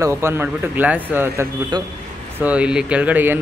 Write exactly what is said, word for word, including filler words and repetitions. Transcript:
Open ಮಾಡಿಬಿಟ್ಟು glass ತೆಗೆದ್ಬಿಟ್ಟು so ಇಲ್ಲಿ ಕೆಳಗಡೆ ಏನು.